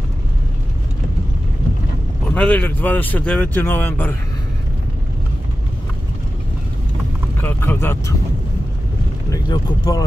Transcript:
Ponedeljak, 29. novembar. Kakav datum. Negde oko pola